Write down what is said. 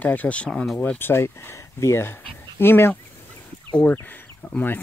Contact us on the website via email or my